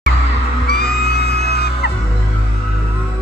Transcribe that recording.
(no speech)